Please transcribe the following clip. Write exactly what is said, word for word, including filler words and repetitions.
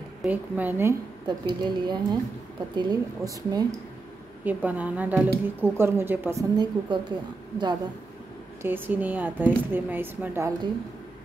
एक मैंने तपीले लिया है, पतीली, उसमें ये बनाना डालूंगी। कुकर मुझे पसंद नहीं, कुकर के ज़्यादा टेस्ट ही नहीं आता, इसलिए मैं इसमें डाल रही हूँ।